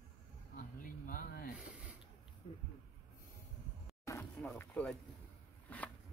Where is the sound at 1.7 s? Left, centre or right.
Centre.